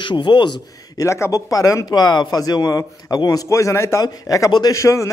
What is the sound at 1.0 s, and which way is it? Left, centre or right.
Speech, left.